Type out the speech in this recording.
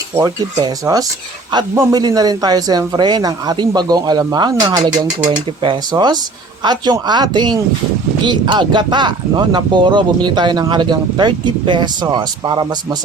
40 pesos. At bumili na rin tayo siyempre ng ating bagong alamang ng halagang 20 pesos. At yung ating gata, no, na poro, bumili tayo ng halagang 30 pesos para mas